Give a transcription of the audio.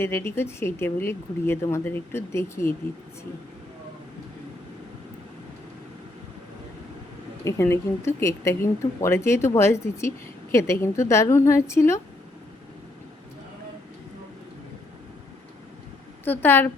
Ready করছি, সেই টেবিলে ঘুরিয়ে তোমাদের একটু দেখিয়ে দিচ্ছি। এখানে কিন্তু কেকটা কিন্তু পরে যেহেতু ভয়েস দিচ্ছি, খেতে কিন্তু দারুণ হয়েছিল। তো তার।